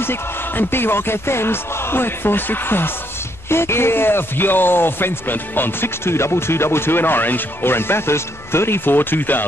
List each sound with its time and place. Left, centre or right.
0.0 s speech: left